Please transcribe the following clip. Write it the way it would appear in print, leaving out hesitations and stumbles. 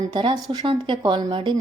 ನಂತರ ಸುಶಾಂತ್ಗೆ ಕಾಲ್ ಮಾಡಿ.